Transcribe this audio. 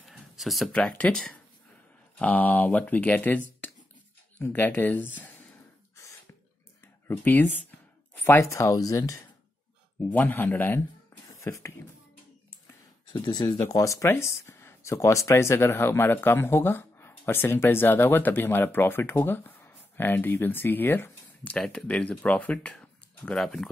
So subtract it. What we get is rupees 5,150. So this is the cost price. So cost price अगर हमारा कम होगा और selling price ज़्यादा होगा तभी हमारा profit होगा। And you can see here that there is a profit. अगर आप इनको